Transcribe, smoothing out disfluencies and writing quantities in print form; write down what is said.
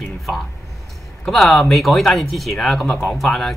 變化。咁啊，未講呢單嘢之前啦，咁啊講翻啦。